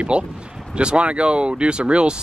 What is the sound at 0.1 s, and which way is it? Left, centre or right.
Speech, right.